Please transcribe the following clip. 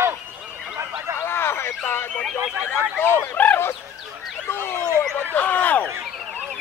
Salah eta Emon Jos edan tuh, Emon Jos. Aduh, Emon Jos.